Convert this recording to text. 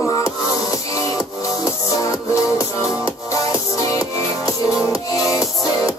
My heartbeat, silent drum that's kicking me.